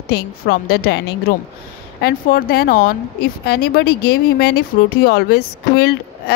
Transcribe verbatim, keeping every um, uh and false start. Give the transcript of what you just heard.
Thing from the dining room. And from then on, if anybody gave him any fruit, he always squealed.